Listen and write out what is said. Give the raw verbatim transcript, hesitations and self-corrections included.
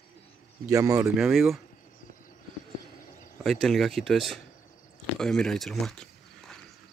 Llamador de mi amigo. Ahí está el gajito ese. Oye, mira, ahí se los muestro.